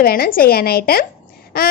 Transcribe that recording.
വേണം ചെയ്യാനായിട്ട്.